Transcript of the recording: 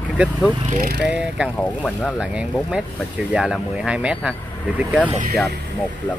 Cái kích thước của cái căn hộ của mình đó là ngang 4 m và chiều dài là 12 m ha. Được thiết kế một trệt một lửng.